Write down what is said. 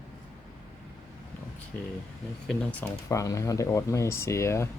โอเค นี่ขึ้นทั้งสองฝั่งนะครับไดโอดไม่เสีย